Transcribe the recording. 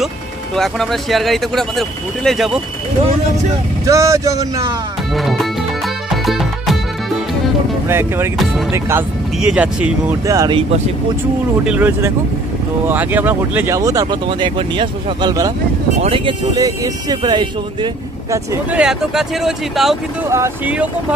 তো এখন আমরা শেয়ার গাড়িতে করে আমাদের হোটেলে যাব। জয় জগন্নাথ। আমরা একেবারে কিন্তু সমুদ্রের কাছ দিয়ে যাচ্ছি এই মুহূর্তে। আর এই পাশে প্রচুর হোটেল রয়েছে দেখো। তো আগে আমরা হোটেলে যাবো, তারপর তোমাদের একবার নিয়ে আসবো সকালবেলা। অনেকে চলে এসছে প্রায় সমুদ্রের কাছে। সমুদ্রের এত কাছে রয়েছি তাও কিন্তু সেই রকম।